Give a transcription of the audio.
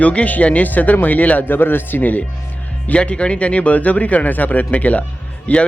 योगेश यांनी सदर महिलेला जबरदस्ती नेले. या ठिकाणी त्यांनी बळजबरी करण्याचा प्रयत्न केला. यावेळी.